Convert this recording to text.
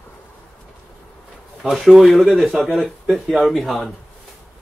I'll show you, look at this, I'll get a bit here in my hand.